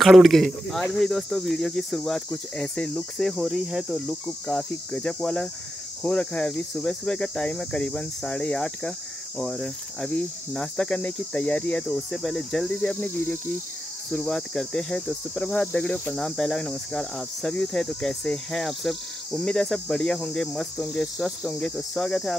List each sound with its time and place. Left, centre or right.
0.0 s speech: centre
0.9 s cricket: centre
3.2 s speech: centre
3.4 s cricket: centre
4.5 s cricket: centre
11.8 s cricket: centre
14.1 s cricket: centre